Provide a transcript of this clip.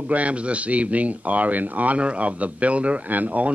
Programs this evening are in honor of the builder and owner.